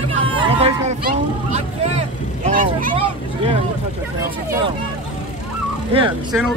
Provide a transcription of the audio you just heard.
Nobody's got a phone? I can't. Oh, yeah, you touch yourself. Here, stand over.